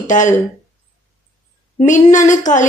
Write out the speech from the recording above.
மின்னணு.